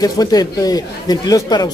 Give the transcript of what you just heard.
Es fuente de empleos para